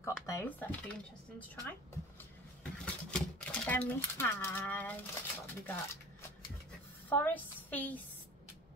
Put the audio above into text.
Got those, that'd be interesting to try. And then we have, what have we got? Forest Feast.